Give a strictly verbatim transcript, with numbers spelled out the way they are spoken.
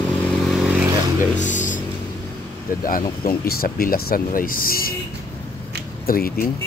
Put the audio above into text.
Ayan guys, dadaanan ko tong Isabela Sunrise Trading.